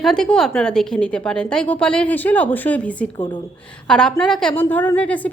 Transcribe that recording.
এখান থেকেও আপনারা দেখে নিতে পারেন। তাই গোপালের হেসেল অবশ্যই ভিজিট করুন। আর আপনারা কেমন ধরনের রেসিপি